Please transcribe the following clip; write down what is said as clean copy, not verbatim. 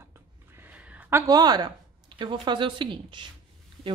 Agora, eu vou fazer o seguinte. Eu